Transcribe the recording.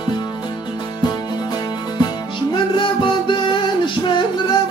Ji min revandin, ji min.